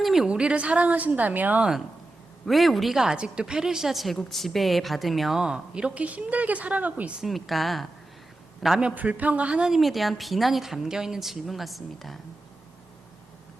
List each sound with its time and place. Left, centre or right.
0.0 s a sound: centre
0.3 s a woman's voice: right
2.5 s a woman's voice: centre
5.4 s a woman's voice: centre; by 7.1 s right
7.2 s a woman's voice: centre
9.0 s a woman's voice: right
9.7 s a woman's voice: centre